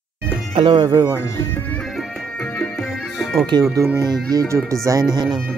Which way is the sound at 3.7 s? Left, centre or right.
Right.